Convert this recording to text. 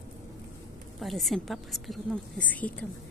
Parecen papas, pero no, es jícama.